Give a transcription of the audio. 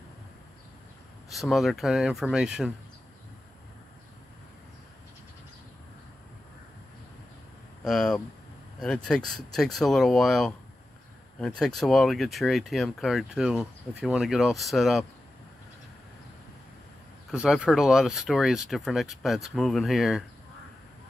Some other kind of information. And it takes a little while. And it takes a while to get your ATM card too, if you want to get all set up. Because I've heard a lot of stories, different expats moving here.